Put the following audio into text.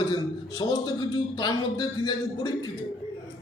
সমস্ত কিছু তার মধ্যে তিনি একজন পরীক্ষিত।